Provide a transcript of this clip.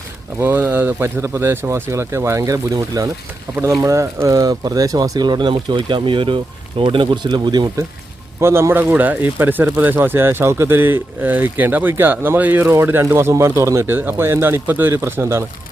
അപ്പോൾ പരിസര പ്രദേശവാസികളൊക്കെ ഭയങ്കര ബുദ്ധിമുട്ടിലാണ്. അപ്പോൾ നമ്മുടെ പ്രദേശവാസികളോട് നമുക്ക് ചോദിക്കാം ഈ ഒരു റോഡിനെ കുറിച്ചുള്ള ബുദ്ധിമുട്ട്. അപ്പോൾ നമ്മുടെ കൂടെ ഈ പരിസര പ്രദേശവാസിയായ ഷൗക്കത്ത് അലി ഇക്കയുണ്ട്. അപ്പോൾ ഇക്ക, നമ്മൾ ഈ റോഡ് 2 മാസം മുമ്പാണ് തുറന്നു കിട്ടിയത്. അപ്പോൾ എന്താണ് ഇപ്പോഴത്തെ ഒരു പ്രശ്നം എന്താണ്?